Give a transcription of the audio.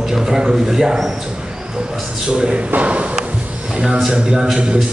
Gianfranco Vitaliani, insomma, l'assessore di finanza e bilancio di questa